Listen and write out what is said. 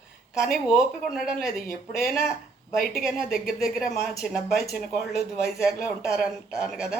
కానీ ఓపిక ఉండడం లేదు. ఎప్పుడైనా బయటికైనా దగ్గర దగ్గర మా చిన్నబ్బాయి చిన్న కోడలు వైజాగ్లో ఉంటారంటాను కదా.